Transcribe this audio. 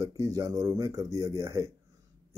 कि जानवरों में कर दिया गया है।